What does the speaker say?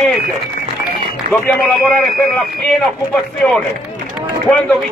Dobbiamo lavorare per la piena occupazione. Quando vi